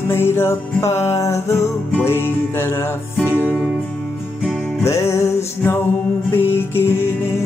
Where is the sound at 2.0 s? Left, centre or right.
Left.